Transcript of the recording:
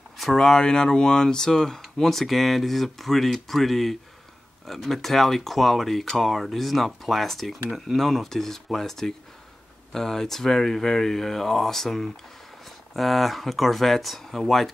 Ferrari, another one. So once again, this is a pretty, pretty metallic quality car. This is not plastic. None of this is plastic. It's very, very awesome. A Corvette, a white.